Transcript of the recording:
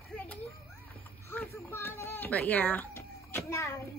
But yeah.